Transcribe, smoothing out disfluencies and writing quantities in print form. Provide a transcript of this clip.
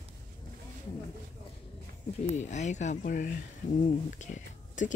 우리 아이가 뭘 이렇게.